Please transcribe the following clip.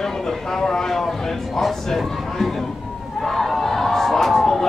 With a power I offense, offset behind him. Slot to the left.